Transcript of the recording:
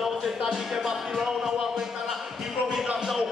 Cê sabe que é vacilão, não aguenta na improvisação.